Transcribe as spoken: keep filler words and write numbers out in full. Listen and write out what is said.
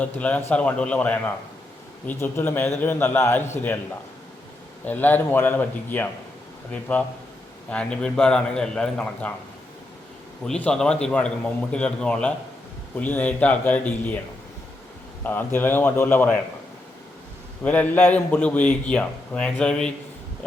Thilakan sir പണ്ടുപോലെ പറയാനാണ്, ഈ ചുറ്റുള്ള മേധാവിയും നല്ല ആരും ശരിയല്ല, എല്ലാവരും മോഹൻലാലിനെ പറ്റിക്കുകയാണ്. അതിപ്പോൾ ആൻറ്റി ബിൻപാടാണെങ്കിൽ എല്ലാവരും കണക്കാണ്. പുള്ളി സ്വന്തമായി തീരുമാനമെടുക്കണം. മമ്മൂട്ടിയുടെ അടുത്തുള്ള പുള്ളി നേരിട്ട് ആൾക്കാരെ ഡീൽ ചെയ്യണം. അതാണ് തിലകൻ പണ്ടുപോലെ പറയുന്നത്. ഇവരെല്ലാവരും പുള്ളി ഉപയോഗിക്കുകയാണ്. മേജർ രവി.